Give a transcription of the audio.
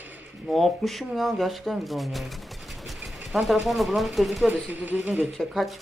Ne yapmışım ya? Gerçekten güzel oynuyorum. Ben telefonda bulanık gözüküyor da sizde düzgün gözüküyor. Kaç?